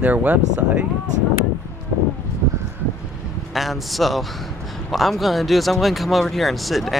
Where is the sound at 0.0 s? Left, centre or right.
Right.